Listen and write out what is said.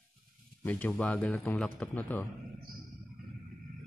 Medyo bagal na tong laptop na to.